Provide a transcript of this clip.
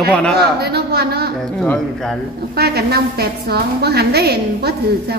พ่อเนาะ เลยเนาะพ่อเนาะ 82 อีสาน พากันนำ 82 บ่หันได้เห็นบ่ถืกซ้